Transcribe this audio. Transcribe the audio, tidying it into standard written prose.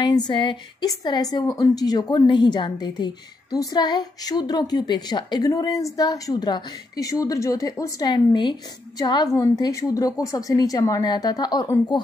Science है, इस तरह से वो उन चीज़ों को नहीं जानते थे। दूसरा है शूद्रों की उपेक्षा, इग्नोरेंस the शूद्रा, कि शूद्र जो थे उस टाइम में चार वर्ण थे, शूद्रों को सबसे नीचा माना जाता था और उनको